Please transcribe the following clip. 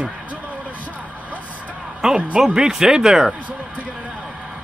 Oh, big save there.